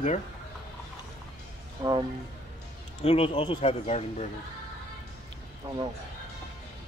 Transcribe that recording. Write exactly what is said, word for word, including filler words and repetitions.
There? Um, And those also had the garden burger. I don't know.